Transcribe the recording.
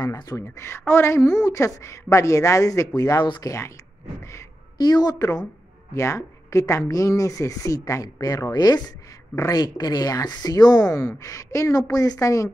Las uñas. Ahora hay muchas variedades de cuidados que hay. Y otro, ya, que también necesita el perro es recreación. Él no puede estar en